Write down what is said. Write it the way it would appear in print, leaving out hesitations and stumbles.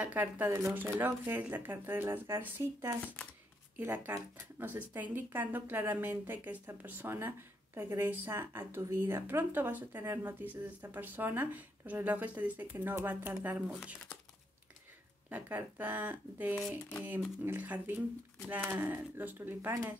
La carta de los relojes, la carta de las garcitas y la carta nos está indicando claramente que esta persona regresa a tu vida. Pronto vas a tener noticias de esta persona. Los relojes te dicen que no va a tardar mucho. La carta de el jardín, los tulipanes.